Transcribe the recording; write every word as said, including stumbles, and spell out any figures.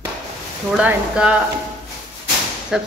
थोड़ा इनका सब।